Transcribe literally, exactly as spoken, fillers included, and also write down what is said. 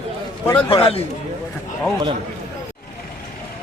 पडल खाली. बोला ना.